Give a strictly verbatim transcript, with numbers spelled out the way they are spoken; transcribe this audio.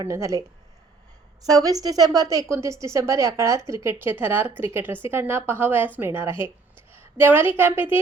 झाले. सव्वीस डिसेंबर ते एकोणतीस डिसेंबर या काळात क्रिकेटचे थरार क्रिकेट रसिकांना पाहावयास मिळणार आहे. देवळाली कॅम्प येथील.